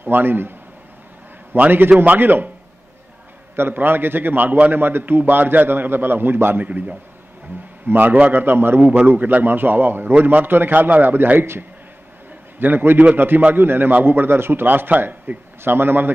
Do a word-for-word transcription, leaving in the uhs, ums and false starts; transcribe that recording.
વાણીની. વાણી કે છે હું માગી લઉં, ત્યારે પ્રાણ કહે છે કે માગવાને માટે તું બહાર જાય તેના કરતાં પહેલાં હું જ બહાર નીકળી જાઉં. માગવા કરતાં મરવું ભલું. કેટલાક માણસો આવા હોય, રોજ માગતો એને ખ્યાલ ના આવે, આ બધી હાઈટ છે. જેને કોઈ દિવસ નથી માગ્યું ને એને માગવું પડે ત્યારે શું ત્રાસ થાય, એક સામાન્ય માણસને.